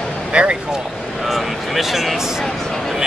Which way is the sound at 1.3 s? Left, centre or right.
Centre.